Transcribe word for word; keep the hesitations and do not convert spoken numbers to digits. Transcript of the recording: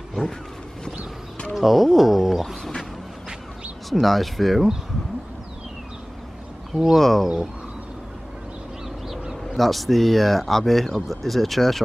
Oh, oh, it's a nice view. Whoa. That's the uh, abbey of the, is it a church?